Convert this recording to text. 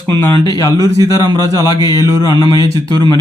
అంటే ఈ అల్లూరి సీతారామరాజు అలాగే ఏలూరు, అన్నమయ్య, చిత్తూరు మరియు